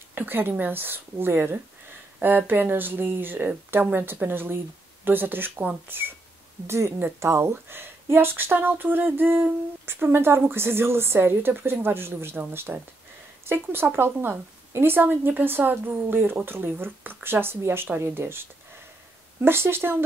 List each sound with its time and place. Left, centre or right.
0.1 s speech: right